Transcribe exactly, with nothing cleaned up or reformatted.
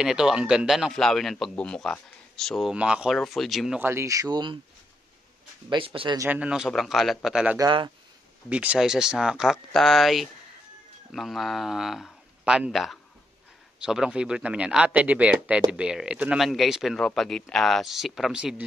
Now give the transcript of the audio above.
Ito, ang ganda ng flower nan pag bumuka. So, mga colorful Gymnocalycium. Guys, pasensya na, no? Sobrang kalat pa talaga. Big sizes na cacti. Mga panda. Sobrang favorite naman yan. Ah, teddy bear, teddy bear. Ito naman guys, pinropagate uh, from seedling.